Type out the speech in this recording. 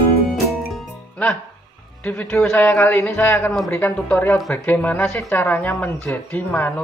Nah, di video saya kali ini saya akan memberikan tutorial bagaimana sih caranya menjadi.